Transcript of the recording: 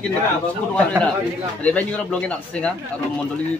Re·baanira bilongen an·senga, aro mondoli.